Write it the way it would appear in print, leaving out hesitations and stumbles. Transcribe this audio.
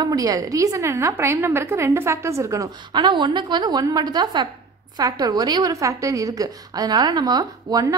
முடியாது. ரீசன் என்னன்னா, ப்ரைம் நம்பருக்கு ரெண்டு ஃபேக்டர்ஸ் இருக்கணும். ஆனால் ஒன்றுக்கு வந்து ஒன் மட்டும் தான் ஃபேக்டர், ஒரே ஒரு ஃபேக்டர் இருக்கு. அதனால நம்ம ஒன்னை